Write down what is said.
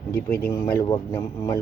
Hindi pwedeng maluwag na.